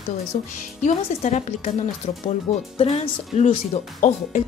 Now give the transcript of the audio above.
Todo eso, y vamos a estar aplicando nuestro polvo translúcido. Ojo, el